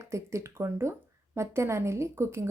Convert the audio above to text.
ತೆಗೆದಿಟ್ಕೊಂಡು ಮತ್ತೆ ನಾನಿಲ್ಲಿ ಕುಕ್ಕಿಂಗ್.